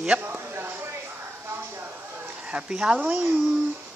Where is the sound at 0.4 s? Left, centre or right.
Right.